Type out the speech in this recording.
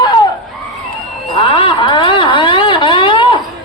ఆహా.